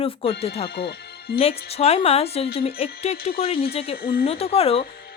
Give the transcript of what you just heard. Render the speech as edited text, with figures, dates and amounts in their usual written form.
করতে থাকো। নেক্সট 6 মাস যদি তুমি একটু একটু করে নিজেকে উন্নত করো।